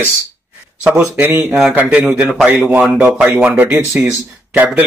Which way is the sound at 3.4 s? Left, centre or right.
Centre.